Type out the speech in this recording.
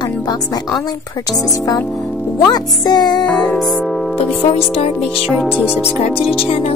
Unbox my online purchases from Watsons. But before we start, make sure to subscribe to the channel.